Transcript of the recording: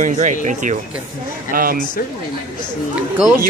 Doing great, thank you. Go.